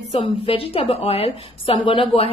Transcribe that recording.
Some vegetable oil. So I'm gonna go ahead.